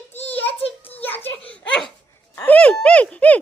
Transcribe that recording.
কি আছে, কি আছে? এই এই এই।